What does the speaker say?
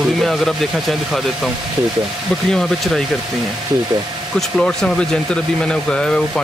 वो भी मैं अगर आप देखना चाहें दिखा देता हूँ। ठीक है। बकरियाँ वहाँ पे चराई करती हैं। ठीक है। कुछ प्लॉट्स हैं वहाँ पे जंतर अभी मैंने उगाया हुआ है, वो।